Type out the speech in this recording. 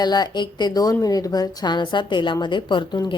याला 1 ते 2 मिनिटभर छान असा तेलामध्ये परतून घ्यायचा.